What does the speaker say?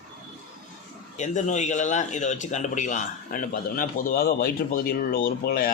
எந்த நோய்களெல்லாம் இதை வச்சு கண்டுபிடிக்கலாம் அப்படின்னு பார்த்தோம்னா, பொதுவாக வயிற்றுப் பகுதியில் உள்ள உறுப்புகளை.